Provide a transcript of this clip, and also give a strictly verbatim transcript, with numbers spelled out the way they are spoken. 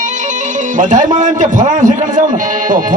બધાય માં એમ કે ફલાણા ઠેકાણે જાવ ને તો.